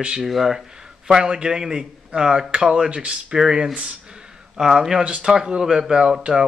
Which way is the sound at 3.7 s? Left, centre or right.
Right.